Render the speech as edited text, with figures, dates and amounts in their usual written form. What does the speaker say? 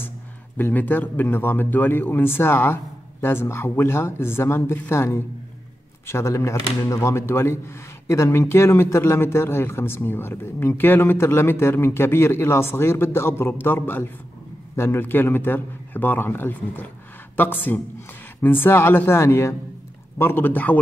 بالمتر بالنظام الدولي، ومن ساعة لازم أحولها الزمن بالثانية، مش هذا اللي بنعرفه من النظام الدولي؟ إذا من كيلو متر لمتر هي ال 540، من كيلو متر لمتر، من كبير إلى صغير بدي أضرب ضرب 1000، لأنه الكيلو متر عبارة عن 1000 متر. تقسيم من ساعة لثانية برضو بدي أحول.